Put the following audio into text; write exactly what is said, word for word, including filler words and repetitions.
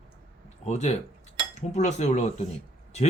어제 홈플러스에 올라갔더니.